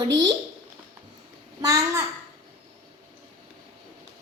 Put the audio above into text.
പൊടി, മാങ്ങ.